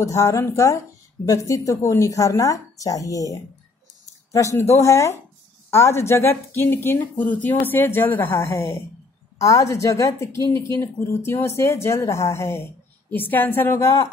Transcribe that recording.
धारण कर व्यक्तित्व को निखारना चाहिए। प्रश्न 2 है, आज जगत किन किन कुरीतियों से जल रहा है? आज जगत किन किन कुरीतियों से जल रहा है? इसका आंसर होगा,